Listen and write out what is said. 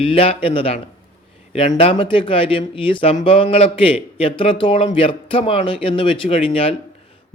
ഇല്ല എന്നതാണ്. രണ്ടാമത്തെ കാര്യം, ഈ സംഭവങ്ങളൊക്കെ എത്രത്തോളം വ്യർത്ഥമാണ് എന്ന് വെച്ച് കഴിഞ്ഞാൽ,